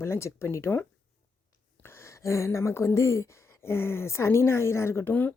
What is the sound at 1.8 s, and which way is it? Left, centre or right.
Speech, left.